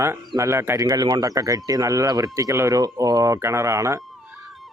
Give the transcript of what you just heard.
നല്ല കരിങ്കല്ലും കൊണ്ടൊക്കെ കെട്ടി നല്ല വൃത്തിക്കുള്ള ഒരു കിണറാണ്.